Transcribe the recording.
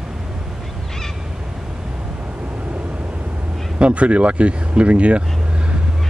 I'm pretty lucky living here.